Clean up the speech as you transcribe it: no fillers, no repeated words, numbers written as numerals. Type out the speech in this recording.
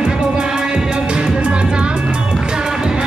I go by I am Young King, this my time. Shout out to